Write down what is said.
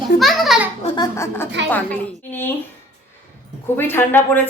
পাগলি। খুবই ঠান্ডা পড়েছে।